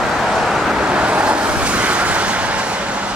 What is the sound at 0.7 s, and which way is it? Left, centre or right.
Vehicle, right.